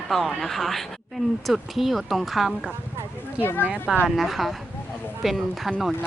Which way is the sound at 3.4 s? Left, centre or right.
Left.